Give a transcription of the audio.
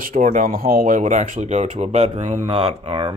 This door down the hallway would actually go to a bedroom, not our